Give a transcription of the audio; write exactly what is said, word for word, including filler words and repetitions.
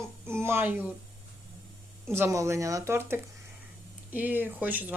Маю замовлення на тортик і хочу з вами.